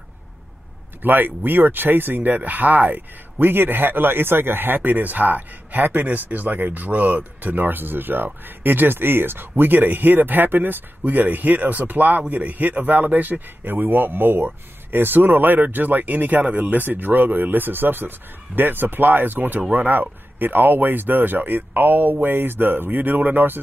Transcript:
Like, we are chasing that high. We get like, it's like a happiness high. Happiness is like a drug to narcissists, y'all. It just is. We get a hit of happiness. We get a hit of supply. We get a hit of validation, and we want more. And sooner or later, just like any kind of illicit drug or illicit substance, that supply is going to run out. It always does, y'all. It always does. When you're dealing with a narcissist,